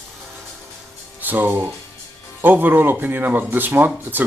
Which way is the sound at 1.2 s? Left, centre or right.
Right.